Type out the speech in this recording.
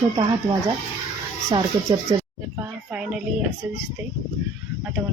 होता हात माझा सारखं चरचर. तर पहा, फायनली असं दिसतंय आता मला.